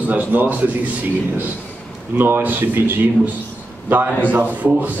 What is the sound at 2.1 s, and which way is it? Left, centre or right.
A man's voice, right.